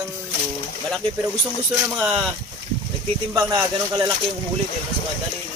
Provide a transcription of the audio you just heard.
Malaki pero gustong-gusto ng mga nagtitimbang na ganun kalalaki yung huli dahil mas madali.